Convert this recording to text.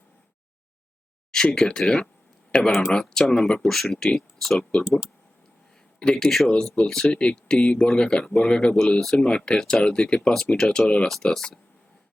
শিক্ষার্থীরা, এবার আমরা 4 নম্বর কোশ্চেনটি সলভ করব। এটা একটি সহজ, বলছে একটি বর্গাকার বলে দিচ্ছে মাঠের চারিদিকে 5 মিটার চওড়া রাস্তা আছে।